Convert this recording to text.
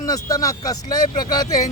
नसताना कसल्याही प्रकारचे.